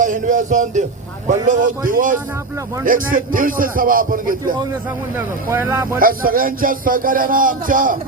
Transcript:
हिंडवे असन, बल्लूभाऊ दिवस, 100-150 सभा आपण घेतल्या. या सगळ्यांच्या सहकार्यानं आमच्या.